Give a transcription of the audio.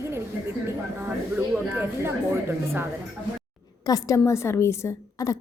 എനിക്ക് കിട്ടി. ബ്ലൂ ഒക്കെ എല്ലാം പോയിട്ടുണ്ട് സാധനം. കസ്റ്റമർ സർവീസ് അതൊക്കെ.